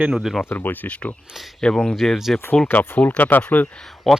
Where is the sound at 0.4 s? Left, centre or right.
Left.